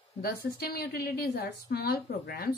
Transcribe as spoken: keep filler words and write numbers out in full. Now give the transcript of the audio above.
The system utilities are small programs.